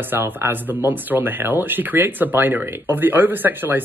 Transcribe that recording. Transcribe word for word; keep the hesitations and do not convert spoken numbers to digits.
Herself as the monster on the hill, she creates a binary of the over-sexualized.